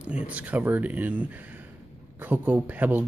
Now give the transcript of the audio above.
It's covered in cocoa pebble